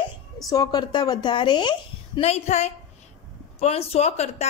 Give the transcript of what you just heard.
100 કરતાં વધારે નહીં થાય, પણ 100 કરતાં.